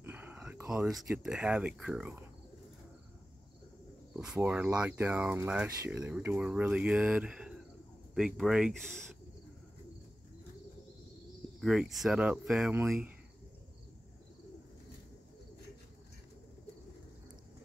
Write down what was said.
I call this Get the Havoc crew. Before lockdown last year, they were doing really good. Big breaks. Great setup family.